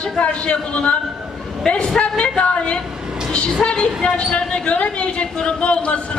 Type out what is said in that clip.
Karşıya bulunan beslenme dahil kişisel ihtiyaçlarını göremeyecek durumda olmasına.